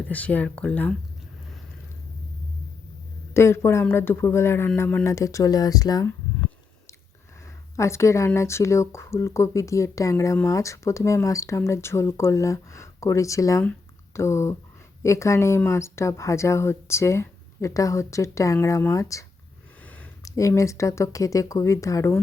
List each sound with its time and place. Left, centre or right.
0.1 s speech: centre
3.3 s speech: centre